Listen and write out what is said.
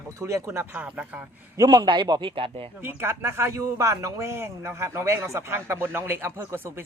ทุเรียนคุณภาพนะคะ อยู่หมองใดบอกพี่กัดเด้ พี่กัดนะคะอยู่บ้านน้องแว้งนะคะน้องแว้งน้องสะพังตำบลน้องเล็กอำเภอโกสุมพิ